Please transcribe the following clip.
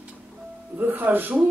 Выхожу.